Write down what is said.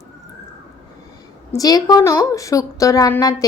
যে কোনো শুক্তো রান্নাতে।